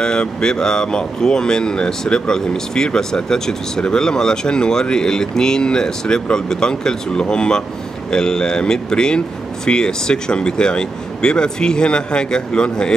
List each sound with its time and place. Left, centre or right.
0.0 s speech: centre